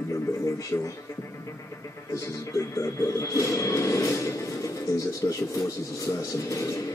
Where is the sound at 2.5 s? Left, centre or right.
Left.